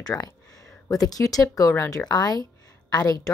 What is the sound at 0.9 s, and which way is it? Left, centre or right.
A woman's voice, left.